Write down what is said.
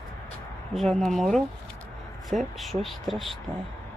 Жанна Моро — це щось страшне.